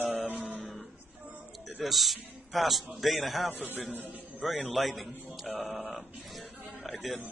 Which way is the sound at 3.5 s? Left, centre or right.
Right.